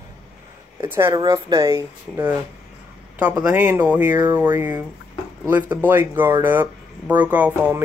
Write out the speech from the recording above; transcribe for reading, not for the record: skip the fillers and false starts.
It's had a rough day. The top of the handle here where you lift the blade guard up broke off on me.